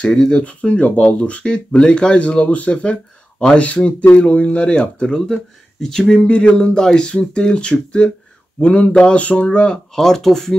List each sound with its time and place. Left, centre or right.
0.3 s speech: left
1.4 s speech: left
6.1 s speech: left
9.9 s speech: centre